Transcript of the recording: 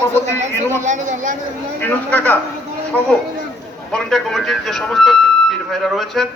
সভাপতি ইউনুস কাকা সহ ভলেন্টিয়ার কমিটির যে সমস্ত পীর ভাইরা রয়েছেন।